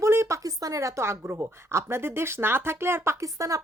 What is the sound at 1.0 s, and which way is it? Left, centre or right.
Speech, right.